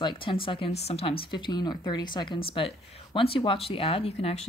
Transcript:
Like 10 seconds, sometimes 15 or 30 seconds, but once you watch the ad, you can actually